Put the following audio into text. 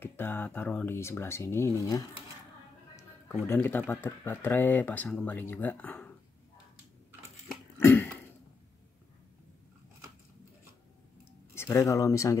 Kita taruh di sebelah sini ininya. Kemudian kita baterai pasang kembali juga. Sebenarnya kalau misalnya